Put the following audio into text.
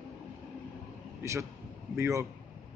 Y yo vivo.